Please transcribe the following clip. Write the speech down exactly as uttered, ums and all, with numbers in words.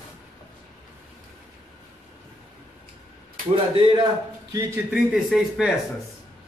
Furadeira, kit trinta e seis peças.